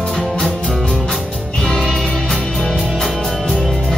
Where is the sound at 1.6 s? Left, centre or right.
Centre.